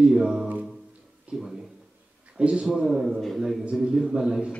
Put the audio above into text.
के भने, I just wanna like हुन्छ नि, live my life.